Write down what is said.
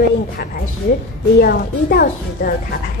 对应卡牌时，利用1到10的卡牌。